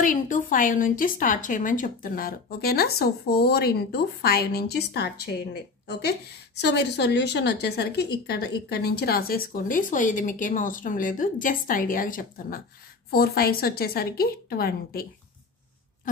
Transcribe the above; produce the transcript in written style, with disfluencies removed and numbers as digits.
4 into 5 నుంచి start చేయమని చెప్తున్నారు. ఓకేనా? సో 4 ఇంటూ 5 నుంచి స్టార్ట్ చేయండి. ఓకే, సో మీరు సొల్యూషన్ వచ్చేసరికి ఇక్కడ నుంచి రాసేసుకోండి. సో ఇది మీకేం అవసరం లేదు, జస్ట్ ఐడియాగా చెప్తున్నా. 4 5s వచ్చేసరికి 20.